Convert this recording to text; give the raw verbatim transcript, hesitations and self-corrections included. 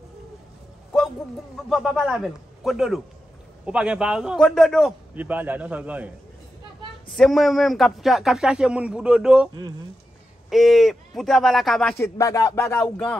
Ko, pa pa la vel. Kot Dodo. Ou pas gen parents? Kot Dodo. Il pas là, non, ça gagne. C'est moi-même qui a cherché moun pour Dodo. Mm-hmm. Et pour travailler la ka marché baga baga ougan.